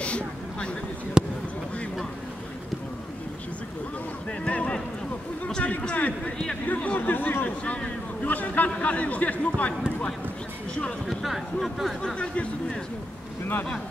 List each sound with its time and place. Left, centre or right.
0.0 s vehicle: centre
1.2 s basketball bounce: centre
4.3 s a sound: centre
11.1 s speech: centre
12.0 s speech: centre